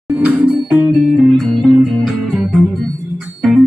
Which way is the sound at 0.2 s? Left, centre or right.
Right.